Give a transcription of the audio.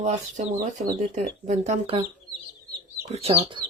Вас в цьому році водити бентамка курчат.